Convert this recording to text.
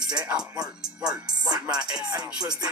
At. I work, work, work my ass. I ain't trusting.